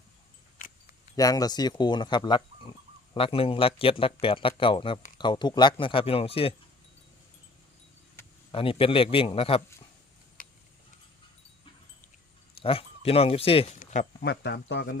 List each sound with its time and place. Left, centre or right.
1.1 s speech: centre
8.2 s a sound: centre
8.5 s speech: left
12.6 s speech: left